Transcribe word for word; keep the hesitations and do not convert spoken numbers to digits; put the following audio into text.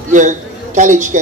Your college.